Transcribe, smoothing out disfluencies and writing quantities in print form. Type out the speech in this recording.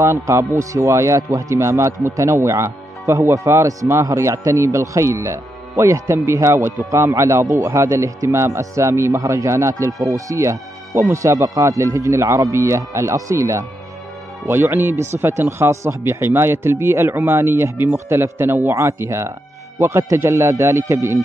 قابوس هوايات واهتمامات متنوعة، فهو فارس ماهر يعتني بالخيل ويهتم بها، وتقام على ضوء هذا الاهتمام السامي مهرجانات للفروسية ومسابقات للهجن العربية الأصيلة، ويعني بصفة خاصة بحماية البيئة العمانية بمختلف تنوعاتها، وقد تجلى ذلك.